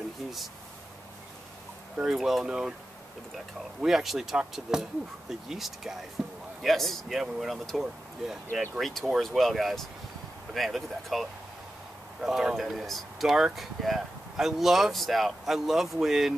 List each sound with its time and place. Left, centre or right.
2.0 s speech: centre
3.8 s speech: centre
6.2 s a sound: centre
6.6 s speech: centre